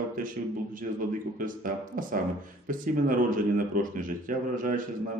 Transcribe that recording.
Те, що відбулося через владику Христа, а саме постійне народження непорочне життя, вражаючи з нами.